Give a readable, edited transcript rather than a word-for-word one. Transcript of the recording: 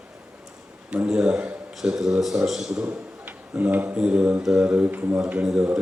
ಮಂಡ್ಯ ಕ್ಷೇತ್ರದ ಶಾಸಕರು, ನನ್ನ ಆತ್ಮೀಯರಾದಂಥ ರವಿಕುಮಾರ್ ಗಣಿಗವರೇ.